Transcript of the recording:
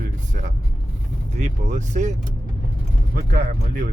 Дві полоси. Вмикаємо лівий.